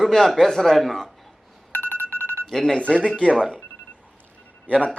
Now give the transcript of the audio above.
பெருமையாக பேசுகிறேன்னா என்னை செதுக்கியவர், எனக்கு.